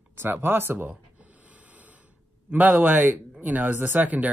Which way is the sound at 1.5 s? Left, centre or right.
Right.